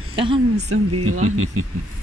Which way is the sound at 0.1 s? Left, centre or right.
Centre.